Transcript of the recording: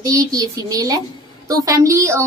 कि ये फीमेल है। तो फैमिली।